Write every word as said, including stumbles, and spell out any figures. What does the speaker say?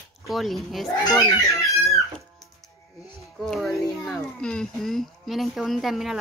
Coli, es coli. Es coli, no. Uh-huh. Miren qué bonita, mira la.